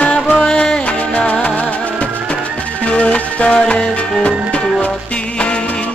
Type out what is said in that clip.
Buena, yo estaré junto a ti.